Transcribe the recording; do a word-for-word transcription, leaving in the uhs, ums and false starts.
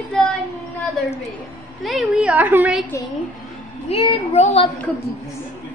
Another video. Today we are making weird roll-up cookies.